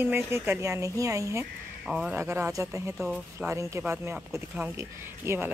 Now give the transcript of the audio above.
इनमें के कलियां नहीं आई हैं और अगर आ जाते हैं तो फ्लावरिंग के बाद मैं आपको दिखाऊंगी। ये वाला।